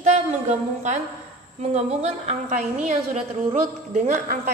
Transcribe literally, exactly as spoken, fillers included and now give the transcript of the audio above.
Kita menggabungkan menggabungkan angka ini yang sudah terurut dengan angka.